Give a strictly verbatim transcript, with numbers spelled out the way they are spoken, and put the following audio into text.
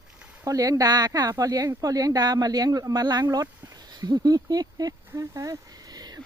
พ่อเลี้ยงดาค่ะพ่อเลี้ยงพ่อเลี้ยงดามาเลี้ยงมาล้างรถ